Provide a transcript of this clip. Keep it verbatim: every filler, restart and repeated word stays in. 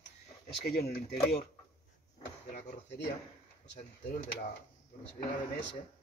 Es que yo en el interior de la carrocería, o sea, en el interior de la, lo que sería la B M S,